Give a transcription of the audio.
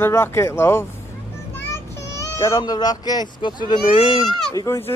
The rocket, love. Get on the rocket. Go to the moon. Are you going to